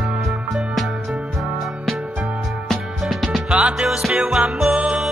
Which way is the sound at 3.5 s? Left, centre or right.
Centre.